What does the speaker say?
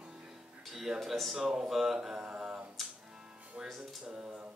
Puis après ça, on va à, where is it?